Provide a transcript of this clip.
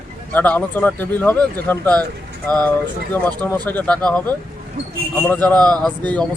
একটা আলোচনা টেবিল হবে, যেখানটায় সুপ্রিয় মাস্টারমশাইকে ডাকা হবে। আমরা যারা আজকে এই